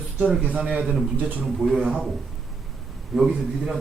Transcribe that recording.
숫자를 계산해야 되는 문제처럼 보여야 하고, 여기서 니들한테.